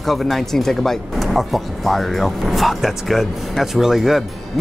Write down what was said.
COVID-19, take a bite. Oh, fucking fire, yo. Fuck, that's good. That's really good.